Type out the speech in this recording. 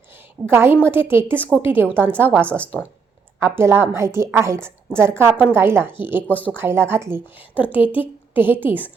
गायीमध्ये 33 कोटी देवतांचा वास असतो. आपल्याला माहिती आहेच, जर का आपण गाईला ही एक वस्तू खायला घातली तर 33.